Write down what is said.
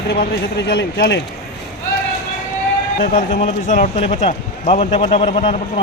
35, 36, 40, 40, 43, 44, 45, 48, 50, 52, 53, 54, 55.